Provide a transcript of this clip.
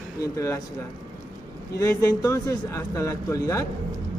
y entre la ciudad. Y desde entonces hasta la actualidad,